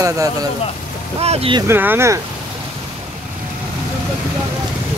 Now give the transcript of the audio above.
لا لا لا. ما جيت من هنا.